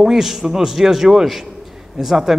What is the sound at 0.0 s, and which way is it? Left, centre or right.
A man's voice, centre.